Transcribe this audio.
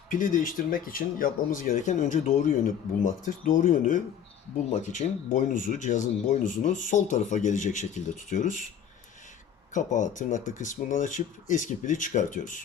Pili değiştirmek için yapmamız gereken önce doğru yönü bulmaktır. Doğru yönü bulmak için boynuzu, cihazın boynuzunu sol tarafa gelecek şekilde tutuyoruz. Kapağı tırnaklı kısmından açıp eski pili çıkartıyoruz.